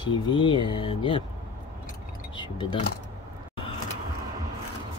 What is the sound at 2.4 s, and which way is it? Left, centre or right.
Speech, centre.